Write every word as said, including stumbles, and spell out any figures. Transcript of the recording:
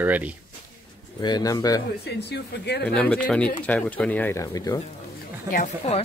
Already. We're number Since you forget we're number twenty, table twenty-eight, aren't we, Dor? Yeah, of course.